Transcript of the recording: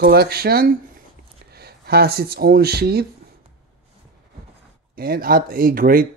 Collection has its own sheath and at a great